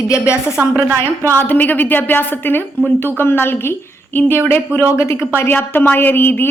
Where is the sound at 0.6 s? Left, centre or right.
Right.